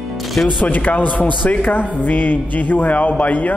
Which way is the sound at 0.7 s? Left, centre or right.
Left.